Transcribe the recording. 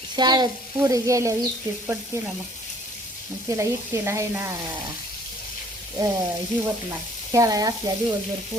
शाळेत पुरी गेल्या एकटीच पडते ना मग. मग तिला एकटीला आहे ना ही होत नाही खेळाय असल्या दिवसभर.